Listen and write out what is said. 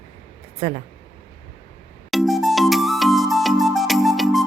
तर चला.